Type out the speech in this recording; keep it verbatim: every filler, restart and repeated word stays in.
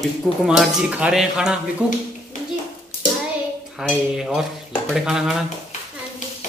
बिक्कू कुमार जी खा रहे हैं खाना। बिक्कू जी हाय। हाय। और लपड़े खाना खाना? हाँ जी।